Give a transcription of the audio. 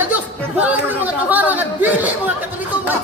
Diyos. Buong mga tawhana nga dili mga Katoliko, mga.